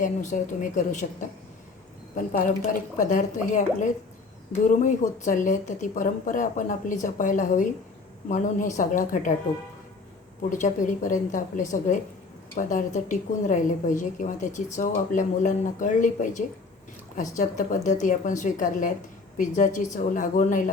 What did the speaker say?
त्यानुसार तुम्ही करू शकता. पण पारंपरिक पदार्थ हे आपले दुर्मिळ होत चालले आहेत, तर ती परंपरा आपण आपली जपायला हवी. म्हणून हे सगळा खटाटोप पुढच्या पिढीपर्यंत आपले सगळे पदार्थ टिकून राहिले पाहिजे किंवा त्याची चव आपल्या मुलांना कळली पाहिजे. पाश्चात्य पद्धती आपण स्वीकारल्या आहेत, पिझ्झाची चव लागो नाही.